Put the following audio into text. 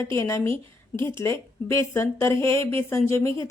आहे ना मी घेतले बेसन. तर हे बेसन जे मी घेतलं.